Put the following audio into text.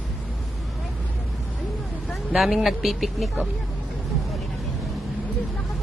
Daming nagpipiknik oh.